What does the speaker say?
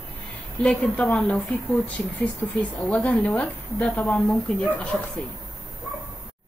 لكن طبعا لو في coaching face to face أو وجها لوجه، ده طبعا ممكن يبقى شخصيا.